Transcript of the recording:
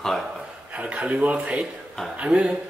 হয়। খালিবৰ ঠাইত আমি।